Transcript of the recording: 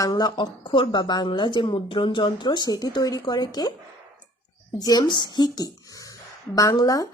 বাংলা অক্ষর বা বাংলা যে মুদ্রণ যন্ত্র সেটি তৈরি করে কে? James Hicky. Bangla